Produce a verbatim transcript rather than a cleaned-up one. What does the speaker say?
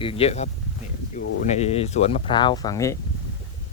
อึ่งเยอะครับนี่อยู่ในสวนมะพร้าวฝั่งนี้